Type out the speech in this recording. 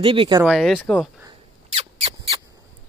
भी करवाया इसको।